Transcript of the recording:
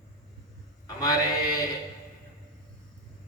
અમારે.